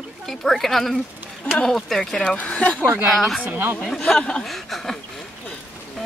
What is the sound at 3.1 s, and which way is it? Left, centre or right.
Speech, centre.